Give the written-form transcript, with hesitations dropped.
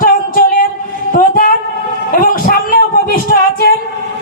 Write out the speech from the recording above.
অঞ্চলের প্রধান এবং সামনে উপবিষ্ট আছেন।